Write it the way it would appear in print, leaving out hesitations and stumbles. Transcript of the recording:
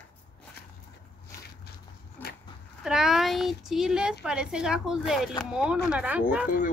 Trae chiles, parece gajos de limón o naranja.